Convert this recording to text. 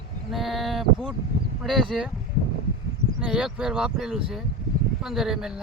અને ફૂટ પડે છે અને એક ફેર વાપરેલું છે 15 ml.